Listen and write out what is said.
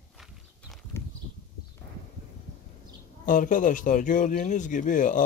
Arkadaşlar, gördüğünüz gibi.